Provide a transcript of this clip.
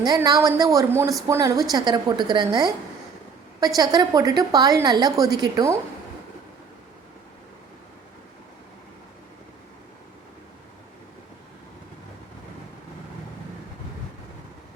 நான் வந்து ஒரு 3 ஸ்பூன் அளவு சர்க்கரை போட்டுக்கிறேங்க. இப்போ சர்க்கரை போட்டுட்டு பால் நல்லா கொதிக்கட்டும்.